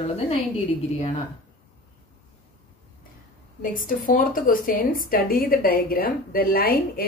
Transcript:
ഉള്ളത് 90 ഡിഗ്രിയാണ്. Next, fourth question, study the diagram. The line